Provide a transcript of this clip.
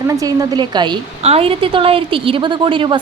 ചെയ്യുന്നതിലേക്കായി 1920 കോടി രൂപ.